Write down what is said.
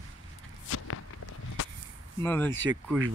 Nawet się kuźwa.